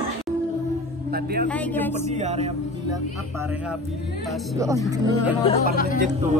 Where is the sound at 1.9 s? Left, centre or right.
Right.